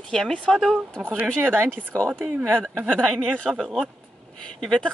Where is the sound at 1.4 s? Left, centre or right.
Right.